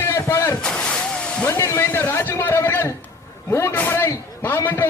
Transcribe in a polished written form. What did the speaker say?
வேட்பாளர் மண்ணின் மைந்தர் ராஜ்குமார் அவர்கள் 3 முறை மாமன்ற.